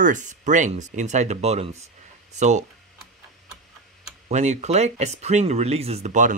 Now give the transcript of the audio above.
Are springs inside the buttons. So when you click, a spring releases the button.